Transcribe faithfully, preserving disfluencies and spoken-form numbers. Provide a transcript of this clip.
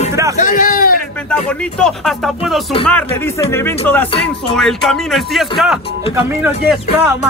Traje. En el pentagonito hasta puedo sumar, le dicen evento de ascenso, el camino es diez K. El camino es diez K,